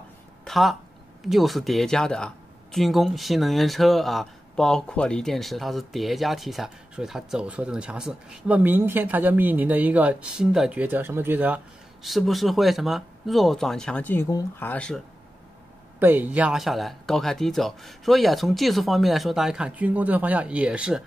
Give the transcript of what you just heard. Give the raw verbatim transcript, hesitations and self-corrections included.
它又是叠加的啊，军工、新能源车啊，包括锂电池，它是叠加题材，所以它走出这种强势。那么明天它将面临的一个新的抉择，什么抉择？是不是会什么弱转强进攻，还是被压下来高开低走？所以啊，从技术方面来说，大家看军工这个方向也是。